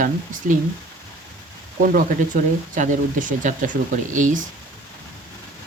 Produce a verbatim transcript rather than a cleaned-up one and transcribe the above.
Slim কোন রকেটে চড়ে চাঁদের উদ্দেশ্যে যাত্রা শুরু করে? এইচ।